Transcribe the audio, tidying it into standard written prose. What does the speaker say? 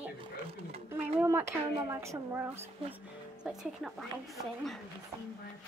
Maybe I might carry my bag somewhere else because it's like taking up the whole thing.